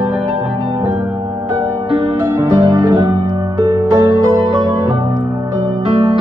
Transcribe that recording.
(no speech)